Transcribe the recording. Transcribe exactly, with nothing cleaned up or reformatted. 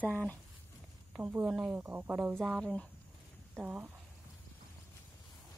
Ra này, trong vườn này có quả đậu ra rồi này. Đó.